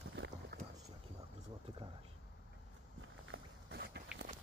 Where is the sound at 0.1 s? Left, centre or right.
Right.